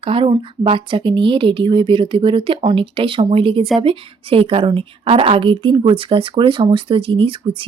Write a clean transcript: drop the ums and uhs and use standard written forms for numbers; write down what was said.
কারণ বাচ্চাকে নিয়ে রেডি হয়ে বেরোতে বেরোতে অনেকটাই সময় লেগে যাবে সেই কারণে। আর আগের দিন গোছগাছ করে সমস্ত জিনিস গুছিয়ে।